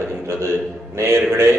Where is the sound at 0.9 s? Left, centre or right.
Right.